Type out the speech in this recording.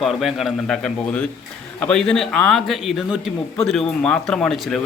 Power ബാങ്കാണ് ഇന്ന് ഉണ്ടാക്കാൻ പോകുന്നത്. അപ്പോൾ ഇതിന് ആകെ 230 രൂപ മാത്രമാണ് ചിലവ്.